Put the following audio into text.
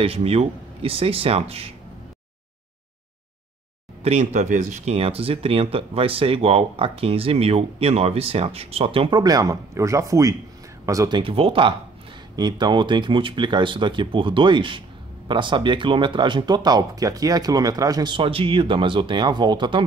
10.600. 30 vezes 530 vai ser igual a 15.900. Só tem um problema, eu já fui, mas eu tenho que voltar. Então eu tenho que multiplicar isso daqui por 2 para saber a quilometragem total, porque aqui é a quilometragem só de ida, mas eu tenho a volta também.